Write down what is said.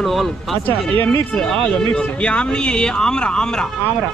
अच्छा ये मिक्स है, आ मिक्स। ये आम नहीं है, ये आमरा आमरा आमरा।